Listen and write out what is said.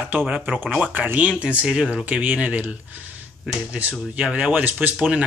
¿Verdad? Pero con agua caliente, en serio, de lo que viene de su llave de agua. Después ponen